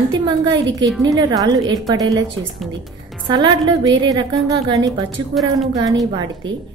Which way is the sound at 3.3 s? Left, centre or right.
Centre.